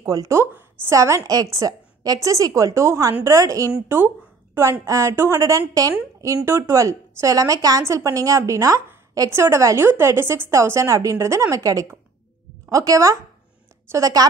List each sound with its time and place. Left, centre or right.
0.0 s a woman's voice: right
0.4 s a woman's voice: right
0.9 s a woman's voice: right
4.8 s a woman's voice: right
6.4 s a woman's voice: right